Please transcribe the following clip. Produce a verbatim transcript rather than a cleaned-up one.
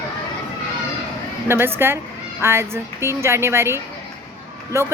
नमस्कार. आज तीन जानेवारी लोक.